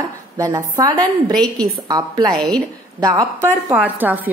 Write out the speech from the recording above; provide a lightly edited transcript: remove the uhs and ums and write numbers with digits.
When a sudden brake is applied, the upper part of